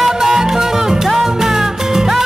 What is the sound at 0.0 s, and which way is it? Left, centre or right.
Music, centre.